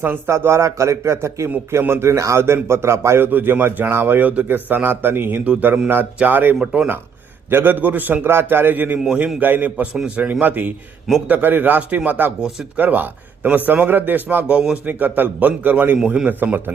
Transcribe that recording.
સંસ્થા દ્વારા કલેક્ટર થકી મુખ્યમંત્રીને આવેદનપત્ર અપાયું હતું, જેમાં જણાવાયું હતું કે સનાતની હિન્દુ ધર્મના ચારેય મઠોના જગતગુરુ શંકરાચાર્યજીની મુહિમ ગાયને પશુની શ્રેણીમાંથી મુક્ત કરી રાષ્ટ્રીય માતા ઘોષિત કરવા તેમજ સમગ્ર દેશમાં ગૌવંશની કતલ બંધ કરવાની મુહિમને સમર્થન.